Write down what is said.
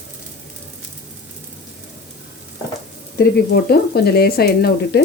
திருப்பி போட்டு கொஞ்சம் லேசாக எண்ணெய் விட்டுட்டு.